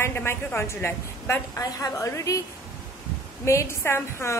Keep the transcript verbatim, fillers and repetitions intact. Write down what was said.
And a microcontroller. But I have already made some uh,